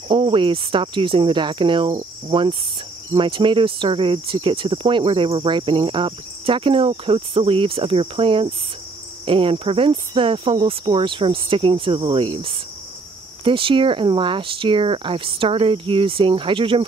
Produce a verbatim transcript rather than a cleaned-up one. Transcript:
Always stopped using the Daconil once my tomatoes started to get to the point where they were ripening up. Daconil coats the leaves of your plants and prevents the fungal spores from sticking to the leaves. This year and last year, I've started using hydrogen